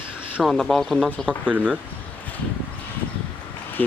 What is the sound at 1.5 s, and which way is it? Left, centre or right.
Speech, right.